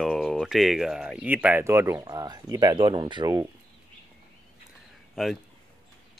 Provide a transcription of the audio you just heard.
有这个100多种啊，100多种植物。